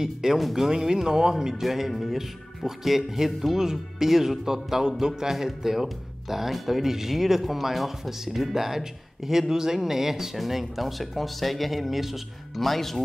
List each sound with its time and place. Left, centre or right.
0.0 s speech: centre
0.4 s speech: centre
0.7 s speech: right
10.4 s speech: centre
12.5 s speech: centre